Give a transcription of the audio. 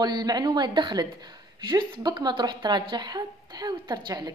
المعلومة دخلت، juste بك ما تروح تراجعها تعاود ترجع لك.